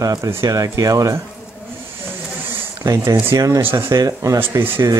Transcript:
A apreciar aquí ahora. La intención es hacer una especie